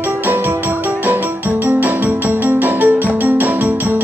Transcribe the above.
(no speech)